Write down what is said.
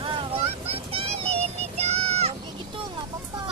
Oke gitu nggak apa-apa.